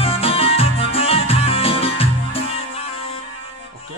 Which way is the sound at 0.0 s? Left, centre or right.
Centre.